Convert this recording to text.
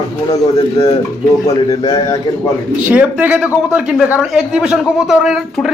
মনে করো যে লো কোয়ালিটি, একের কোয়ালিটি। শেপ দেখে তো কবুতর কিনবে, কারণ এক্সিবিশন কবুতরের ঠোঁটের।